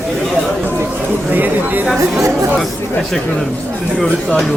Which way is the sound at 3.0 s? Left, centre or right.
Centre.